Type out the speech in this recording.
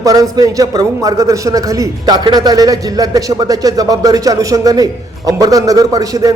परांजपे यांच्या प्रमुख मार्गदर्शनाखाली टाकण्यात आलेल्या जिल्हाध्यक्षपदाच्या जबाबदारीच्या अनुषंगाने अंबरनाथ नगर परिषद.